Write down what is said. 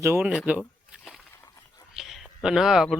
જોવો ને તો. અને આ આપણું.